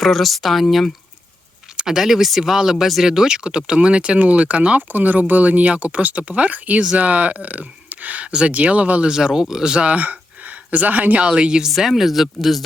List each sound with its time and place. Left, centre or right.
0.0 s speech: centre
1.7 s speech: centre; by 8.3 s right
8.3 s speech: centre
9.1 s speech: centre
9.8 s speech: right
11.3 s speech: centre
11.8 s speech: centre